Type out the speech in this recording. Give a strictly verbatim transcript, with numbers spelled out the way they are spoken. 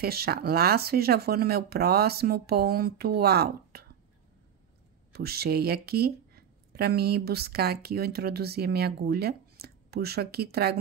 Fechar laço e já vou no meu próximo ponto alto. Puxei aqui, pra mim ir buscar aqui, eu introduzi a minha agulha, puxo aqui, trago.